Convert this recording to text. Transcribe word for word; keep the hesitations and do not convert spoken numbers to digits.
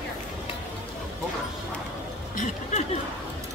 Of course.